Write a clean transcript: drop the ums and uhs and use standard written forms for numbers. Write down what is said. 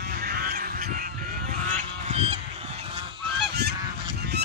(no speech)